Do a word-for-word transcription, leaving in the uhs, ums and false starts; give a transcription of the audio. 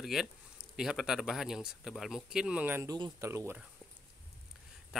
Lihat daftar bahan yang tebal, mungkin mengandung telur.